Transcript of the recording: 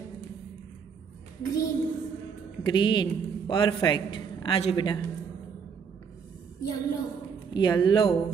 Green. Green, perfect. આ જો બેટા. યલો. યલો.